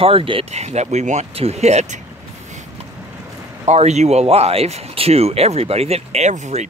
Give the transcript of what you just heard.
Target that we want to hit, Are You Alive, to everybody, then everybody.